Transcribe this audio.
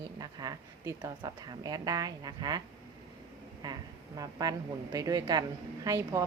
นะคะ ติดต่อสอบถามแอดได้นะคะ มาปั้นหุ่นไปด้วยกันให้พอ